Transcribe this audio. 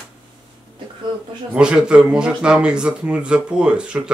Так, пожалуйста, Может, нам их заткнуть за пояс? Что.